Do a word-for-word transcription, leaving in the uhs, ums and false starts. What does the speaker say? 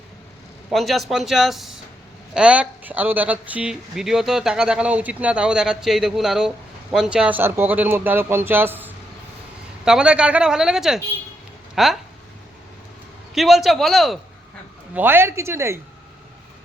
পঞ্চাশ পঞ্চাশ এক। আরও দেখাচ্ছি, ভিডিও তো টাকা দেখানো উচিত না, তাও দেখাচ্ছি। এই দেখুন আরও পঞ্চাশ, আর পকেটের মধ্যে আরও পঞ্চাশ। তো আমাদের কারখানা ভালো লেগেছে? হ্যাঁ, কি বলছো বলো, ভয়ের কিছু নেই।